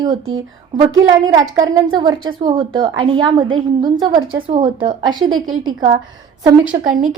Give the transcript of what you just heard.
होती, वकील आणि राजकारण्यांचं वर्चस्व होतं आणि यामध्ये हिंदूंचं वर्चस्व होतं, अशी देखील टीका समीक्षकांनी.